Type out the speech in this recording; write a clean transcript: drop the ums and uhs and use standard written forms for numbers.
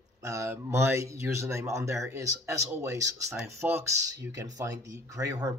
My username on there is, as always, Stijn Fox. You can find the Greyhorn